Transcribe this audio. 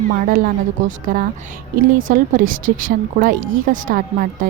ಮಾಡಲ್ಲ ಅನ್ನೋದಕ್ಕೋಸ್ಕರ ಇಲ್ಲಿ ಸ್ವಲ್ಪ ರಿಸ್ಟ್ರಿಕ್ಷನ್ ಕೂಡ ಈಗ ಸ್ಟಾರ್ಟ್ ಮಾಡ್ತಾ.